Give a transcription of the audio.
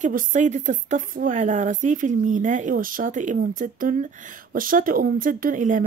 الصيد تصطف على رصيف الميناء والشاطئ ممتد إلى.